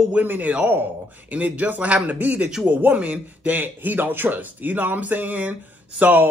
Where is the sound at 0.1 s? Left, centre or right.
Right.